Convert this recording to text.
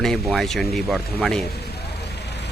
বোয়াইচণ্ডী বর্ধমানের।